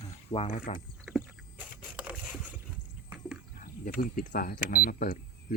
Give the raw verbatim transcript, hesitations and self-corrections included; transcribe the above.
วางไว้ก่อน อย่าเพิ่งปิดฝาจากนั้นมาเปิด